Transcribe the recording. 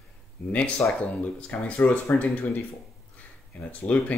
Next cycle in the loop, it's coming through, it's printing 24. And it's looping.